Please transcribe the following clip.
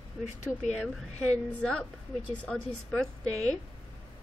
With 2 PM Hands Up, which is on his birthday.